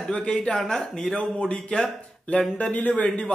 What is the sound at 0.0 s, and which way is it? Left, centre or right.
Speech, left.